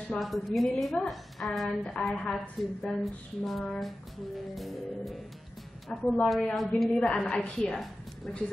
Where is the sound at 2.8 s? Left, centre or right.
Centre.